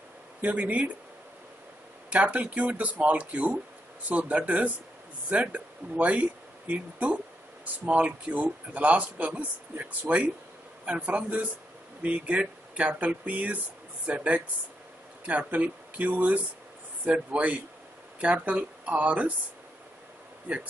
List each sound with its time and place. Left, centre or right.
0.4 s speech: right
2.0 s speech: right
7.6 s speech: right